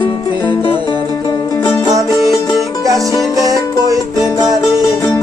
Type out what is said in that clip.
চোখে নাই আর জল। আমি জিজ্ঞাসিলে কইতে নারী।